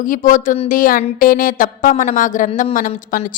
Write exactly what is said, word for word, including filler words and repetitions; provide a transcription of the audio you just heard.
తొలగిపోతుంది అంటేనే తప్ప మనం ఆ గ్రంథం మనం మన.